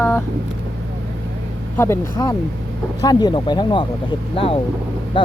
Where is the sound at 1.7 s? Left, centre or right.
Centre.